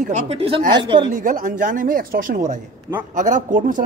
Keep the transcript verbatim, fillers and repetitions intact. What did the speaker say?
आप petition as per legal अनजाने में एक्सटॉर्शन हो रहा है ना। अगर आप कोर्ट में।